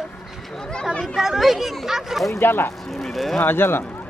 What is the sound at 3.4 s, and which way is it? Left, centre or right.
Speech, left.